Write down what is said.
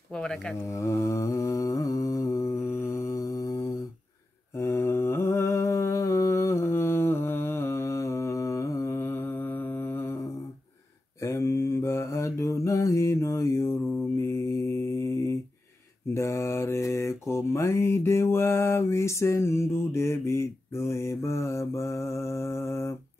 Wa barakatuh. Emba aduna hino yurmi. Ndaare ko mayde waawi sendude ɓiɗɗo e baaba.